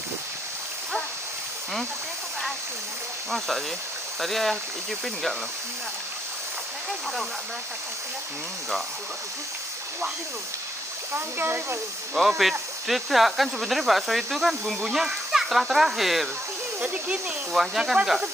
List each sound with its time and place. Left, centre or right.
3.3 s speech: centre
11.1 s speech: right
12.4 s speech: centre
16.8 s speech: right
17.5 s speech: centre